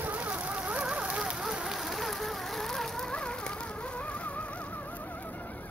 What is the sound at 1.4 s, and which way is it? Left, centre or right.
Rain on surface, centre.